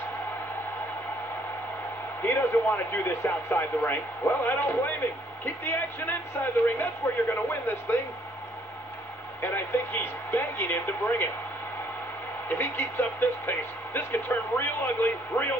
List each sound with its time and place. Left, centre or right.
2.2 s a man's voice: left
9.4 s a man's voice: left
12.4 s speech: left